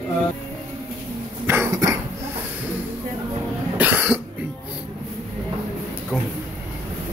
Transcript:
Kom.